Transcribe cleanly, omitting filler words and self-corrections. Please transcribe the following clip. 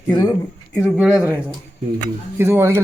ಇದು ಬೀಳದ್ರಿ ಇದು. ಹ್ಞೂ ಹ್ಞೂ ಇದು ಒಳಗೆ.